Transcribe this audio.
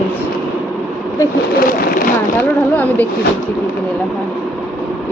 দেখি, হ্যাঁ ঢালো ঢালো, আমি দেখিয়ে দিচ্ছি কী কী নিলাম। হ্যাঁ।